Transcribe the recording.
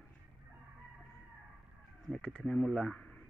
Y aquí tenemos la